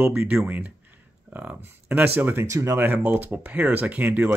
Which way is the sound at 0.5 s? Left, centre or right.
Right.